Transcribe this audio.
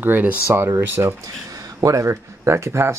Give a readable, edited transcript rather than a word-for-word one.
Greatest solderer, so whatever. That capacitor.